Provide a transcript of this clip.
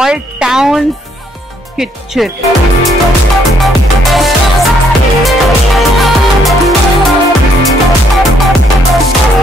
Town's Kitchen.